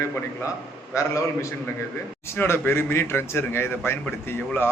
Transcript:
பண்ணிக்கலாம். வேற level machine இல்லைங்க இது. மிஷினோட பேர் மினி ட்ரென்ச்சருங்க. இதை பயன்படுத்தி எவ்வளோ